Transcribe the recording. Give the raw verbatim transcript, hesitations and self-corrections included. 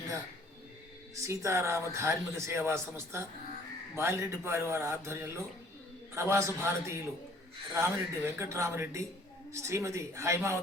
సీతారామ ధార్మిక సేవా సంస్థ బాలిరెడ్డిపాలెం వారి ఆధ్వర్యంలో ప్రవాస భారతీయులు రామిరెడ్డి వెంకట్రామరెడ్డి, శ్రీమతి హైమావతి.